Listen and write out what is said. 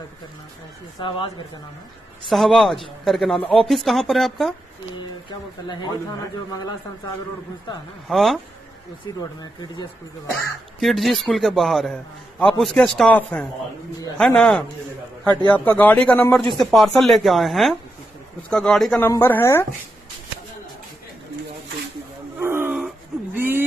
करना, शहबाज करके नाम है। शहबाज करके नाम है। ऑफिस कहाँ पर है आपका? ये क्या बोलते हैं, लहेरी थाना जो मंगला स्थान से आगे रोड घुसता है ना, हाँ, उसी रोड में किडजी स्कूल के बाहर। किडजी स्कूल के बाहर है। आप उसके स्टाफ हैं, है ना? हटिए, आपका गाड़ी का नंबर जिससे पार्सल लेके आए हैं उसका गाड़ी का नंबर है।